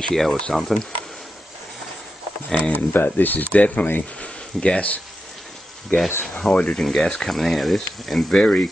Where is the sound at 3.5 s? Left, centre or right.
Left.